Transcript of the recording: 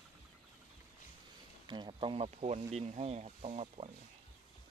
นี่ครับต้องมาพรวนดินให้นะครับ ต้องมาพรวน